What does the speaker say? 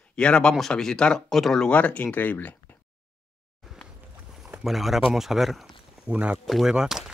Y ahora vamos a visitar otro lugar increíble. Bueno, ahora vamos a ver una cueva.